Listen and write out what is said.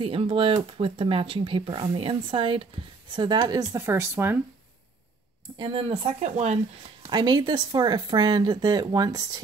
The envelope with the matching paper on the inside. So that is the first one. And then the second one, I made this for a friend that wants